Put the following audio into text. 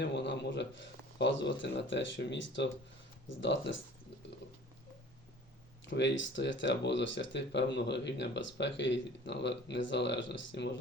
Вона може вказувати на те, що місто здатне вистояти або досягти певного рівня безпеки й незалежності.